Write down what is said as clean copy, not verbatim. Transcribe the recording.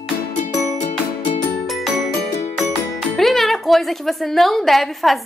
Primeira coisa que você não deve fazer.